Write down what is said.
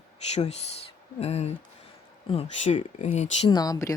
щось, ну, чи набряк.